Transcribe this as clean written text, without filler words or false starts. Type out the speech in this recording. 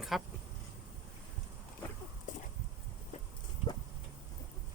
ครับ